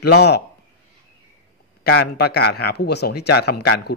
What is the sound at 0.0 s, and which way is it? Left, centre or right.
Speech, left.